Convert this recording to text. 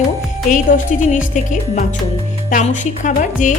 এই 10টি জিনিস থেকে বাঁচুন। তামসিক খাবার যে